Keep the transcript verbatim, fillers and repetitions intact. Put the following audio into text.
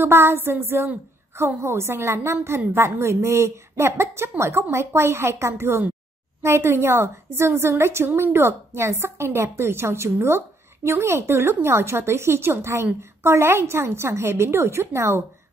Thứ ba, Dương Dương, không hổ danh là nam thần vạn người mê, đẹp bất chấp mọi góc máy quay hay cam thường. Ngay từ nhỏ, Dương Dương đã chứng minh được nhan sắc anh đẹp từ trong trứng nước. Những hình ảnh từ lúc nhỏ cho tới khi trưởng thành, có lẽ anh chàng chẳng hề biến đổi chút nào.